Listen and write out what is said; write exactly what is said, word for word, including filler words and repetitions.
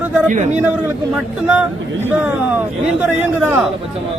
தரப்பு மீனவர்களுக்கு மட்டும்தான் இப்போ மீன்துறை இயங்குதா?